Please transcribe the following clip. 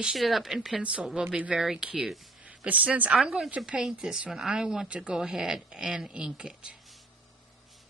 It up in pencil will be very cute. But since I'm going to paint this one, I want to go ahead and ink it.